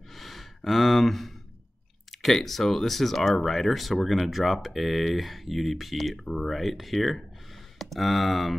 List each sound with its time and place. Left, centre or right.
0.1 s gasp: centre
0.7 s speech: centre